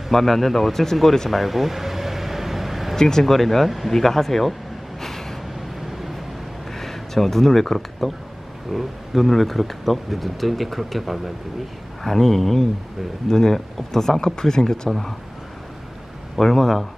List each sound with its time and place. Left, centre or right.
0.1 s speech: centre
1.0 s speech: centre
1.3 s air conditioning: centre
3.0 s speech: centre
3.3 s speech: centre
3.9 s speech: centre
5.0 s a sound: centre
5.9 s vehicle: centre
6.7 s a sound: centre
8.0 s speech: centre
13.3 s speech: centre
16.3 s speech: centre